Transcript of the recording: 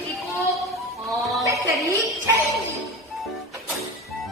있고, 배터리 체인지.